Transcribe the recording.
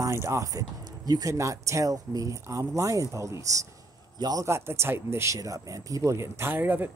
Off it. You cannot tell me I'm lying, police. Y'all got to tighten this shit up, man. People are getting tired of it.